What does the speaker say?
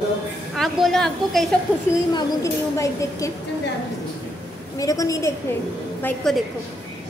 आप बोलो, आपको कैसा खुशी हुई मामू की न्यू बाइक देख के? मेरे को नहीं देख रहे, बाइक को देखो।